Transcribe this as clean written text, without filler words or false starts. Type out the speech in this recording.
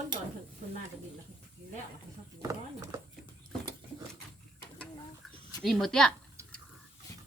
ตอนเพิ่นมาจะบินแล้วแล้วให้เขากินก้อน อิ่มหมดเตี้ย